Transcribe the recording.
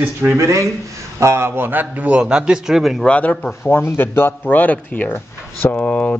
Distributing, well, not distributing, rather performing the dot product here. So